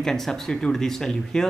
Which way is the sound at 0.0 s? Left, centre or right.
Centre.